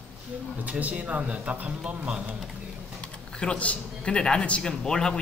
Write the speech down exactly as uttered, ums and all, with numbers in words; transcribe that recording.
그 최신화는 딱 한 번만 하면 돼요. 그렇지. 근데 나는 지금 뭘 하고